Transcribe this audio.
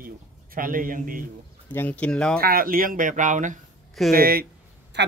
อยู่ชาเล่ยังดีอยู่ ยังกินแล้ว ถ้าเลี้ยงแบบเรานะ คือ แต่ถ้า